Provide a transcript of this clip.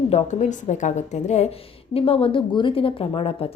Documents ಬೇಕಾಗುತ್ತೆ ಅಂದರೆ ನಿಮ್ಮ ಒಂದು ಗುರುತಿನ ಪ್ರಮಾಣ ಪತ್ರ.